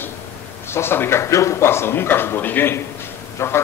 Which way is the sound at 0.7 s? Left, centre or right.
Left.